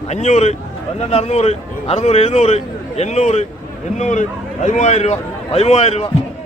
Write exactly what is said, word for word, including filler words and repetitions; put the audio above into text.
അഞ്ഞൂറ്, പന്ത്രണ്ട് അറുന്നൂറ്, അറുന്നൂറ്, എഴുന്നൂറ്, എണ്ണൂറ്, എണ്ണൂറ്, പതിമൂവായിരം രൂപ, പതിമൂവായിരം രൂപ.